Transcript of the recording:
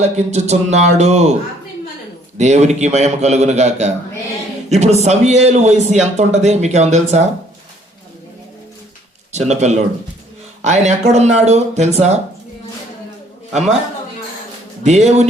ఆలకించుచున్నాడు. దేవునికి మహిమ కలుగును గాక. ఇప్పుడు సమూయేలు వయసు ఎంత ఉంటది మీకేమన్నా తెలుసా? చిన్నపిల్లోడు. ఆయన ఎక్కడున్నాడు తెలుసా అమ్మా? దేవుని.